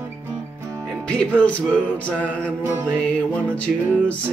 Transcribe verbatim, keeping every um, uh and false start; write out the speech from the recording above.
And people's words aren't what they wanted to say.